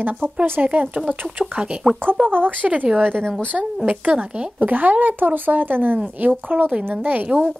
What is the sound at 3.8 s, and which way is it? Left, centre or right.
Speech, right.